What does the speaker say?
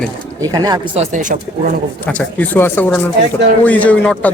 এখানে আর কিছু আছে সব পুরানো কবুতর। আচ্ছা, কিছু আছে উড়ানোর কবুতর। ওই যে ওই নটটা।